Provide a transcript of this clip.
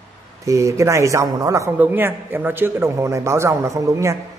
Thì cái này dòng của nó là không đúng nha. Em nói trước cái đồng hồ này báo dòng là không đúng nha.